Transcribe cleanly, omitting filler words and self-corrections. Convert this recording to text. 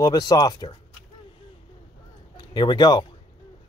Little bit softer. Here we go.